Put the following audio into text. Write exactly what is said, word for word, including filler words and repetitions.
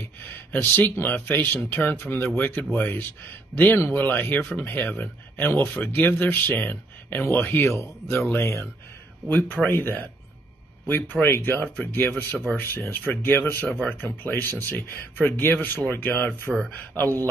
And seek my face and turn from their wicked ways, then will I hear from heaven and will forgive their sin and will heal their land. We pray that. We pray, God, forgive us of our sins. Forgive us of our complacency. Forgive us, Lord God, for allowing